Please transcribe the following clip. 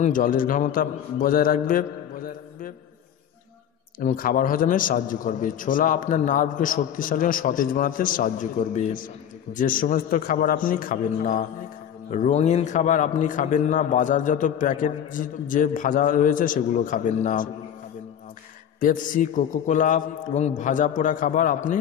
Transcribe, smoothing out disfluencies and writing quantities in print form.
জলের ক্ষমতা বজায় রাখবে এবং খাবার হজমে সাহায্য করবে। ছোলা আপনার নার্ভকে শক্তিশালী ও সতেজ বানাতে সাহায্য করবে। যে সমস্ত খাবার আপনি খাবেন না, রঙিন খাবার আপনি খাবেন না, বাজারজাত প্যাকেট যে ভাজা রয়েছে সেগুলো খাবেন না, পেপসি, কোকোকোলা এবং ভাজা পোড়া খাবার আপনি।